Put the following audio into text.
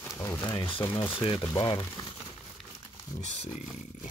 Oh, dang, something else here at the bottom. Let me see.